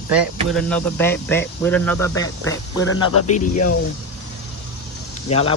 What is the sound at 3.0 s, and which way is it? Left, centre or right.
Speech, left.